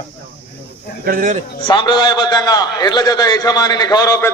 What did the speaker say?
సాంప్రదాయబద్ధంగా ఎడ్ల జత యజమానిని గౌరవ.